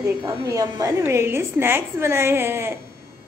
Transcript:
देखा, मेरी अम्मा ने मेरे लिए स्नैक्स बनाए हैं।